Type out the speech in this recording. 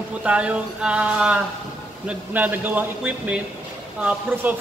Po tayong nagawang equipment, proof of